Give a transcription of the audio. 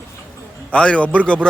ಆದರೆ ಒಬ್ರಿಗೊಬ್ರು.